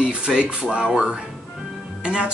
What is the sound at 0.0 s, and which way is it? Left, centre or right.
Speech, centre.